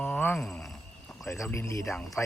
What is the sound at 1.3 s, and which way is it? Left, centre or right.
Speech, centre.